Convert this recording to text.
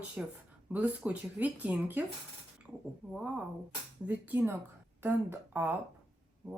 Блискучих відтінків. Вау! Відтінок Stand Up.